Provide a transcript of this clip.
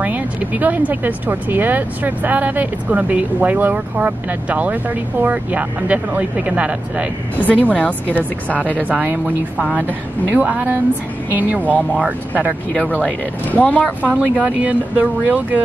Ranch. If you go ahead and take those tortilla strips out of it, it's gonna be way lower carb and $1.34. Yeah, I'm definitely picking that up today. Does anyone else get as excited as I am when you find new items in your Walmart that are keto related? Walmart finally got in the Real Good.